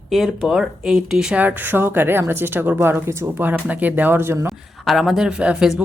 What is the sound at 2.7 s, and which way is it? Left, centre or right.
Speech, right.